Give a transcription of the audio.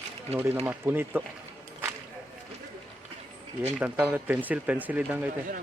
ನೋಡಿ ನಮ್ಮ ಪುನೀತ್ ಏನು ದಂತ ಅಂದರೆ ಪೆನ್ಸಿಲ್ ಪೆನ್ಸಿಲ್ ಇದ್ದಂಗೆ ಐತೆ.